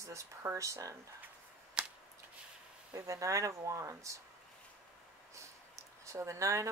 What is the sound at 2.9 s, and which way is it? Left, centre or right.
Speech, right.